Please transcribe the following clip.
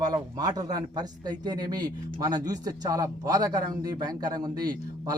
వాళ్ళ మాటలు రాని పరిస్థితి అయితేనేమి మనం చూస్తే చాలా బాధాకరంగా ఉంది, భయంకరంగా ఉంది. వాళ్ళ.